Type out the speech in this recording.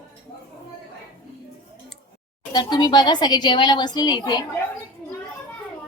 तर तुम्ही बघा, सगळे जेवायला बसलेले इथे.